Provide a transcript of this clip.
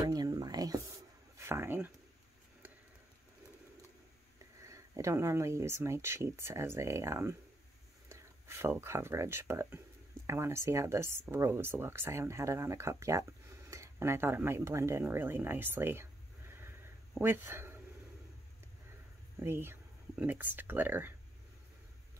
Bring in my fine. I don't normally use my cheats as a full coverage, but I want to see how this rose looks. I haven't had it on a cup yet, and I thought it might blend in really nicely with the mixed glitter.